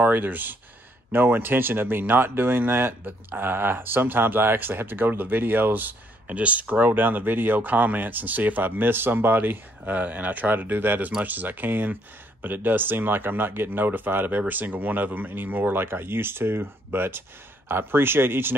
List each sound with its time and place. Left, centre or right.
0.0 s speech: right